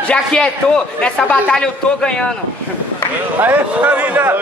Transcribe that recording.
Já que é tô, nessa batalha eu tô ganhando. Aê, família!